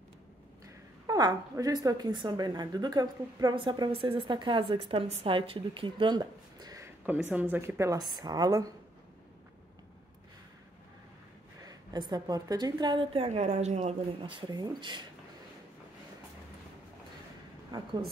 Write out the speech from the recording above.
Olá, hoje eu estou aqui em São Bernardo do Campo para mostrar para vocês esta casa que está no site do QuintoAndar. Começamos aqui pela sala. Esta é a porta de entrada, tem a garagem logo ali na frente. A cozinha.